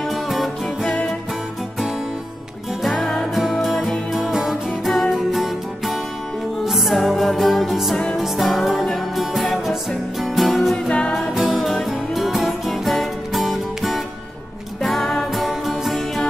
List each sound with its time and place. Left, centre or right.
0.1 s music: centre
2.8 s music: centre
4.2 s music: centre
10.9 s music: centre
11.1 s music: centre